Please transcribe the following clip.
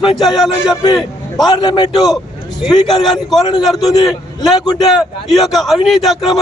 చేయాలని చెప్పి parliament speaker గారిని కోరడం జరుగుతుంది. లేకుంటే ఈ యొక్క అవినీతి అక్రమ.